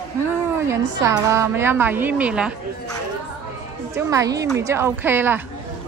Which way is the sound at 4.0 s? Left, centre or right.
Centre.